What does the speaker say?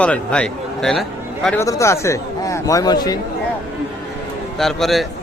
বলেন ভাই, তাই না? পাটিপত্র তো আছে, ময়মনসিংহ, তারপরে।